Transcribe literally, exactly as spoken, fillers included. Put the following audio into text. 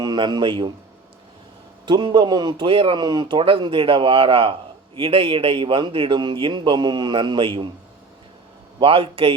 நன்மையும். துன்பமும் துயரமும் தொடர்ந்திட வாரா, இடையிடை வந்திடும் இன்பமும் நன்மையும். வாழ்க்கை.